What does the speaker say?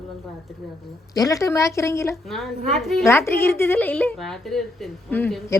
ರಾತ್ರಿ ಆಗಲ್ಲ. ಎಲ್ಲ ಟೈಮ್ ಯಾಕೆ ಇರಂಗಿಲ್ಲ? ರಾತ್ರಿಗೆ ಇರ್ತಿದ್ದಿಲ್ಲ ಇಲ್ಲಿ. ರಾತ್ರಿ ಇರ್ತೀನಿ.